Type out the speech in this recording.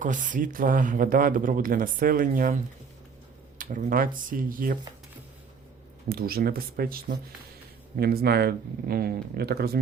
Світла, вода, добробут для населення, руйнації є. Дуже небезпечно. Я не знаю, ну, я так розумію.